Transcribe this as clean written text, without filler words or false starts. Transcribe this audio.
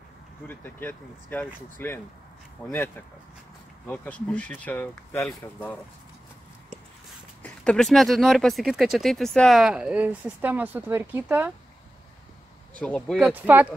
Turi tekėti Mickevičiaus slėnį, o neteka. Gal kažkur šičia pelkės daro. Ta prasme, tu nori pasakyt, kad čia taip visa sistema sutvarkyta? Čia labai Kad.